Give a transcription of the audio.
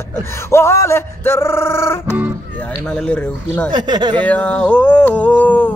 Ole ter. Ya, e na le lereo pina. Ya, oh.